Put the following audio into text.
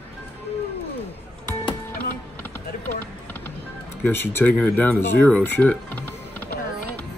Come on, let it pour. Guess you're taking it down to zero, shit. All right.